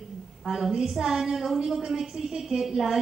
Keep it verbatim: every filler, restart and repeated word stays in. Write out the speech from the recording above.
A los diez años, lo único que me exige es que la